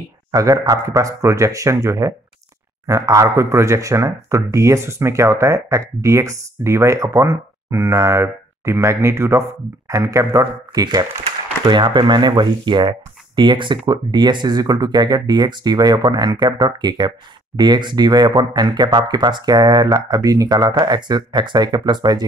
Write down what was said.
अगर आपके पास प्रोजेक्शन जो है आर कोई प्रोजेक्शन है तो ds उसमें क्या होता है, dx dy upon the magnitude of n cap dot k cap. तो यहाँ पे मैंने वही किया है, ds is equal to क्या किया, dx dy upon n cap dot k cap. Dx dy upon n cap आपके पास क्या है, अभी निकाला था x I cap plus y j।